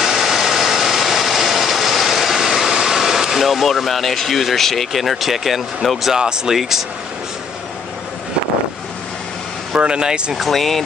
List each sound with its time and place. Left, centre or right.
0.0 s vehicle: centre
6.1 s speech: centre
9.8 s speech: centre
10.3 s speech: centre